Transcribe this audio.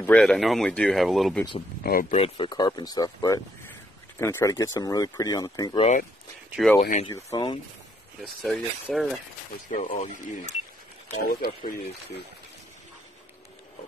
Bread. I normally do have a little bit of bread for carp and stuff, but I'm gonna try to get some really pretty on the pink rod. Drew, I will hand you the phone. Yes, sir. Yes, sir. Let's go. Oh, he's eating. Oh, look how pretty it is too.